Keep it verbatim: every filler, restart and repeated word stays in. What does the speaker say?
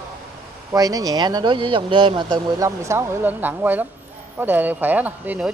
Quay nó nhẹ, nó đối với dòng D mà từ mười lăm mười sáu lên nó nặng quay lắm. Có đề này khỏe nè, đi nửa.